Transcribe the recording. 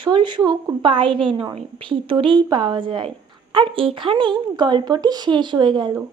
আসল সুখ বাইরে নয়, ভিতরেই পাওয়া যায়। আর এখানেই গল্পটি শেষ হয়ে গেল।